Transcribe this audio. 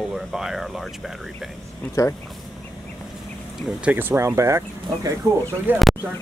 And buy our large battery bank. Okay. Take us around back. Okay, cool. So yeah, start.